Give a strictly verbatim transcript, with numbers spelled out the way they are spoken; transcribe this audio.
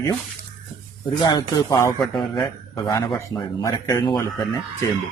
ഒരു കാലത്ത് പാവപ്പെട്ടവരുടെ പ്രധാന ഭക്ഷണമായിരുന്നു മരക്കിഴങ്ങ് പോലെ തന്നെ ചേമ്പ്.